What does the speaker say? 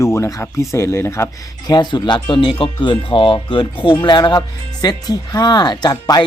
ดูนะครับพิเศษเลยนะครับ แค่สุดรักต้นนี้ก็เกินพอเกินคุ้มแล้วนะครับ เซตที่ 5 จัดไป